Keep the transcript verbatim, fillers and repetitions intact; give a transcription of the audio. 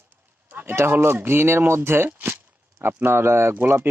এটা হলো গ্রিনের মধ্যে আপনার গোলাপি।